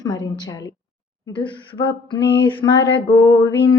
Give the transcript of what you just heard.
స్మరించాలి. దుస్వప్నే స్మర Govinda.